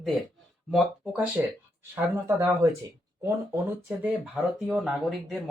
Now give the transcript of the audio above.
মত প্রকাশের স্বাধীনতা দেওয়া হয়েছে? কোন অনুচ্ছেদে ভারতীয় নাগরিকদের